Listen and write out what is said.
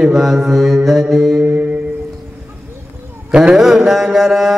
ပါစေသတည်း။ ကရုဏာကရ